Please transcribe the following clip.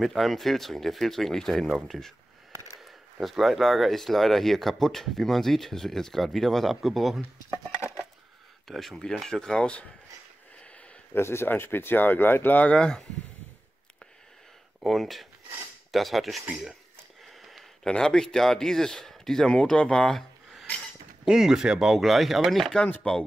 Mit einem Filzring. Der Filzring liegt da hinten auf dem Tisch. Das Gleitlager ist leider hier kaputt, wie man sieht. Es ist jetzt gerade wieder was abgebrochen. Da ist schon wieder ein Stück raus. Das ist ein Spezialgleitlager und das hatte Spiel. Dann habe ich da dieser Motor war ungefähr baugleich, aber nicht ganz baugleich.